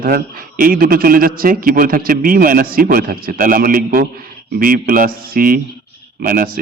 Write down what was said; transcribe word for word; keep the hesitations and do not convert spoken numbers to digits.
এই দুটো চলে যাচ্ছে, কি পড়ে থাকছে? B minus C পড়ে থাকছে। তাহলে আমরা লিখব B plus C minus.